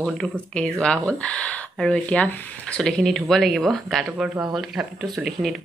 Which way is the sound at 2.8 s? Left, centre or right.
Centre.